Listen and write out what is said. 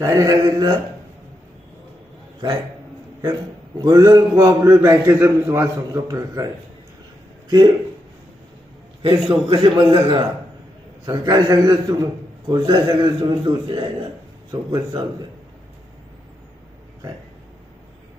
त्याने सांगितलं काय, हे गोल्डन कोऑपरेटिव्ह बँकेचं मी तुम्हाला सांगतो प्रकरण की हे चौकशी बंद करा. सरकारने सांगितलं, तुम्ही कोर्टाने सांगितलं तुम्ही दोषी आहे ना, चौकशी चालू आहे. काय?